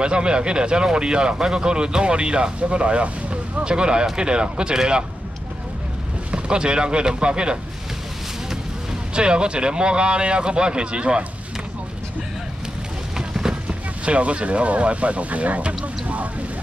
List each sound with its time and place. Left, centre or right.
0.0 s speech: right
6.3 s speech: right
9.1 s speech: right
13.3 s vehicle: centre
13.7 s speech: right